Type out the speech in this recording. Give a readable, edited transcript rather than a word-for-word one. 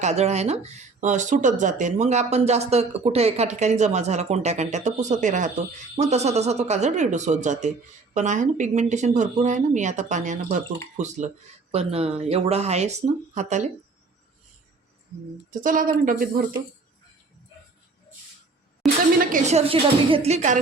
काजळ आहे ना सुटत जाते. मग आपण जास्त कुठे एका ठिकाणी जमा झाला कोणत्या कोणत्या तर पुसते राहतो, मग तसा तसा तो काजळ रिड्यूस होत जाते. पण आहे ना पिगमेंटेशन भरपूर आहे ना, मी आता पाण्यानं भरपूर पुसलं, पण एवढं आहेच ना हाताले. तर चला आता मी डबीत भरतो. इथं मी ना केशरची डबी घेतली कारण.